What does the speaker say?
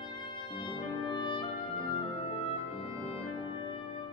(no speech)